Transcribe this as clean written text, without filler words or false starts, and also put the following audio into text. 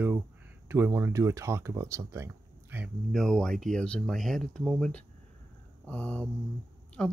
Do I want to do a talk about something? I have no ideas in my head at the moment. Of